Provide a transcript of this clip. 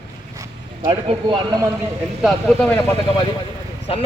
కడుపుకు అన్నమంది ఎంత అద్భుతమైన పథకం అది. సన్న.